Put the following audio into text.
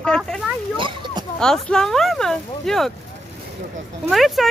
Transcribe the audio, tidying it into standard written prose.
Aslan yok mu? Aslan var mı? Yok. Bunlar hepsi.